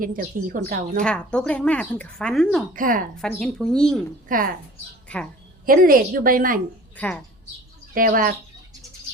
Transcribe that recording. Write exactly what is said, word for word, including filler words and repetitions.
ห็นเจ้าที่คนเก่าเนาะ ค่ะตกแรงมาเพิ่นก็ฝันเนาะ ค่ะ ฝันเห็นผู้หญิง ค่ะ ค่ะ เห็นเหล็กอยู่ใบไม้ ค่ะ แต่ว่า